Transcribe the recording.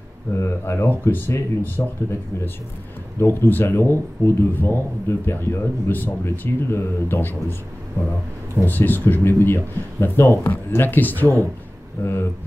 Alors que c'est une sorte d'accumulation. Donc nous allons au-devant de périodes, me semble-t-il, dangereuses. Voilà, c'est ce que je voulais vous dire. Maintenant, la question